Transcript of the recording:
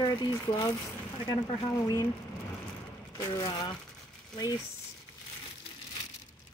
Are these gloves. I got them for Halloween. They're lace.